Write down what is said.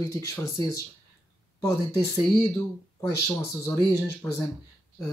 Políticos franceses podem ter saído, quais são as suas origens, por exemplo,